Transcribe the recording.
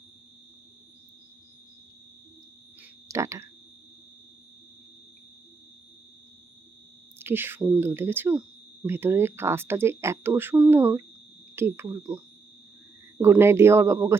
Tata. কি সুন্দর দেখেছো ভেতরের কাজটা যে এত সুন্দর, কি বলবো। গুড নাইট দিয়ে ওর বাবাকে।